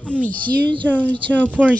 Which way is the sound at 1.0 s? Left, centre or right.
Left.